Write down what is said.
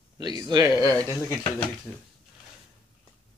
Look at you, look at you.